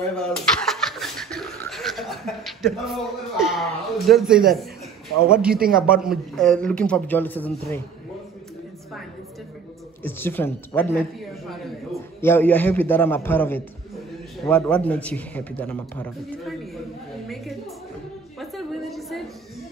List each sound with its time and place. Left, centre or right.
0.1 s snicker: centre
4.1 s a man's voice: centre
5.5 s a man's voice: right
5.9 s a man's voice: centre
10.0 s a man's voice: centre
18.4 s a sound: centre